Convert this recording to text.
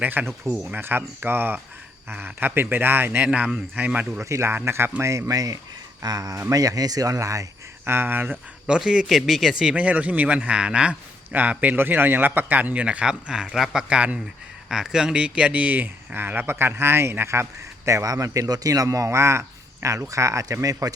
ได้คันถูกๆนะครับ ก็ ถ้าเป็นไปได้แนะนำให้มาดูรถที่ร้านนะครับ ไม่อยากให้ซื้อออนไลน์ รถที่เกรด B เกรด C ไม่ใช่รถที่มีปัญหานะ เป็นรถที่เรายังรับประกันอยู่นะครับรับประกันเครื่องดีเกียร์ดีรับประกันให้นะครับ แต่ว่ามันเป็นรถที่เรามองว่าลูกค้าอาจจะไม่พอ